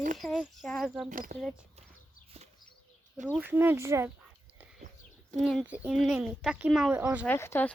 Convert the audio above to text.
Dzisiaj chciałam Wam pokazać różne drzewa. Między innymi taki mały orzech, to jest